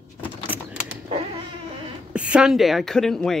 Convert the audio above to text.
Sunday, I couldn't wait.